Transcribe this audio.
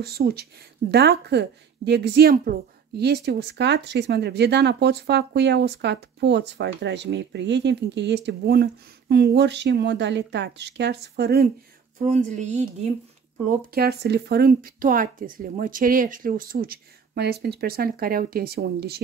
Usuci. Dacă, de exemplu, este uscat și îți mă întreb, Zidana, poți fac cu ea uscat? Poți face, dragii mei prieteni, fiindcă este bună în orice modalitate și chiar să fărâmi frunzele ei din plop, chiar să le fărâmi pe toate, să le măcerești, să le usuci, mai ales pentru persoanele care au tensiune. Deci